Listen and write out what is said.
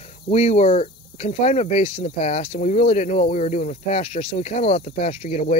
We were confinement based in the past, and we really didn't know what we were doing with pasture, so we kind of let the pasture get away.